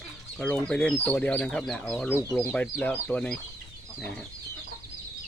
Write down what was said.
ก็ลงไปเล่นตัวเดียวนะครับเนี่ยอ๋อลูกลงไปแล้วตัวหนึ่ง นะฮะ